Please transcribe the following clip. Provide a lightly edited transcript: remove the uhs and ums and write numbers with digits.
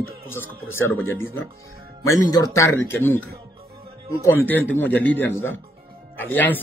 Kusas ku pudi sedu ba dja disna. Ma i mindjor tardi ke nunka. N kontenti, N odja lideris da aliansa.